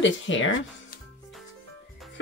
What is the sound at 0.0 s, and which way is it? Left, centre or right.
Speech, left.